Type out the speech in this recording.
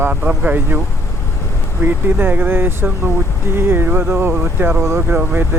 ട്രിവാൻഡ്രം കഴിഞ്ഞു. വീട്ടിൽ നിന്ന് ഏകദേശം 170-ഓ 160-ഓ കിലോമീറ്റർ.